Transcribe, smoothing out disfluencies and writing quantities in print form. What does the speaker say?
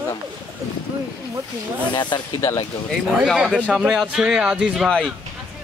নেতার খিদা লাগবে। এই মুহূর্তে আমাদের সামনে আছে আজিজ ভাই।